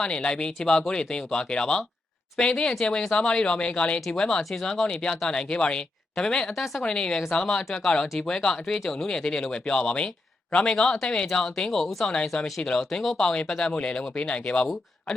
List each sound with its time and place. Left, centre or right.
0.0 s speech: centre
4.0 s speech: centre
6.5 s speech: centre
6.8 s speech: centre
11.3 s speech: centre
13.5 s speech: centre